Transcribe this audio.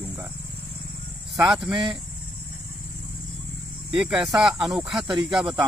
दूंगा। साथ में एक ऐसा अनोखा तरीका बताऊं।